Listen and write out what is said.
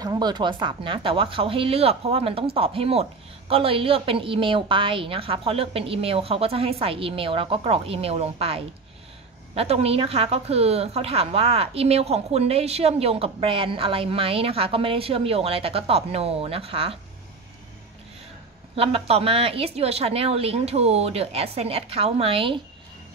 ทั้งเบอร์โทรศัพท์นะ แต่ว่าเขาให้เลือกเพราะว่ามันต้องตอบให้หมด ก็เลยเลือกเป็นอีเมลไปนะคะพอเลือกเป็นอีเมลเขาก็จะให้ใส่อีเมลเราก็กรอกอีเมลลงไป แล้วตรงนี้นะคะก็คือเขาถามว่าอีเมลของคุณได้เชื่อมโยงกับแบรนด์อะไรไหมนะคะ ก็ไม่ได้เชื่อมโยงอะไรแต่ก็ตอบ no นะคะลำดับต่อมา is your channel linked to the AdSense account ไหม